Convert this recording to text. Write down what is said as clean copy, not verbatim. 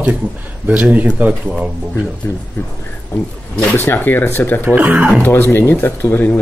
Těch veřejných intelektuálů, bohužel. Měl bys nějaký recept, jak tohle změnit, jak tu veřejnou